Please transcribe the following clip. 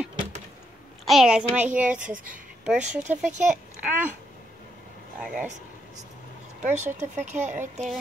Oh yeah, guys, and right here it says birth certificate. Alright, guys. Birth certificate right there.